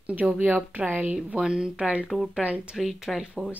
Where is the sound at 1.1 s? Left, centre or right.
Centre.